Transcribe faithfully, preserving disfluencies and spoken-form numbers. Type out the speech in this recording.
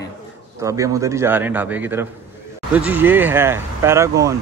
तो अभी हम उधर ही जा रहे हैं ढाबे की तरफ। तो जी ये है पैरागॉन।